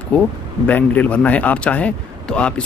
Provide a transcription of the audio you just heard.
आपको bank detail भरना है। आप चाहें तो आप।